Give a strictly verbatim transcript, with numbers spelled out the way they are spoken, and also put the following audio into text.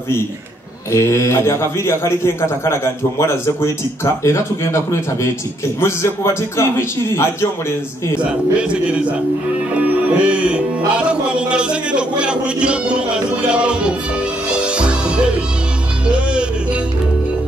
Akaviiri. Kati akaviiri akaliko enkata kalaga nti omuwala azze kwetikka. Era tugenda kuleeta beetikke. Muzze kubatikka. Bikiri. Ajja omulenzi. Beetegereza. Ate kuba mu ngalo zegenda okubeera ku luggi lw'eggulu nga nzibulira abalongoofu.